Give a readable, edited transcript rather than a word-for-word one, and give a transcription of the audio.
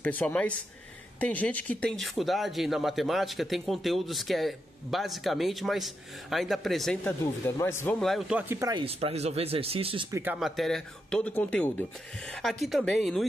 Pessoal, mas tem gente que tem dificuldade na matemática, tem conteúdos que é basicamente, mas ainda apresenta dúvidas. Mas vamos lá, eu tô aqui para isso, para resolver exercício, explicar a matéria, todo o conteúdo. Aqui também, no